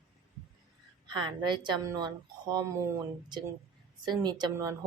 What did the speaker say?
หารด้วยจำนวนข้อมูลซึ่งมีจำนวน